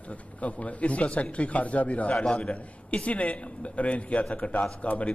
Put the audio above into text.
उनका सेक्रेटरी खारजा भी रहा। इसी ने अरेंज किया था कटास का। मेरी।